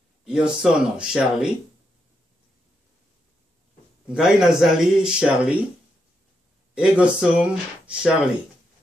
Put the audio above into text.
Io sono Charlie. Ngai nazali Charlie. Ego sum Charlie.